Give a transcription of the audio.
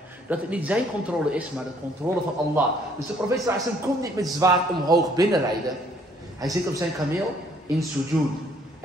Dat het niet zijn controle is, maar de controle van Allah. Dus de profeet sallallahu komt niet met zwaard omhoog binnenrijden. Hij zit op zijn kameel in sujud.